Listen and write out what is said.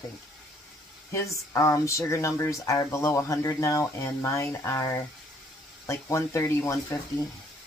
Think. His sugar numbers are below 100 now, and mine are like 130, 150.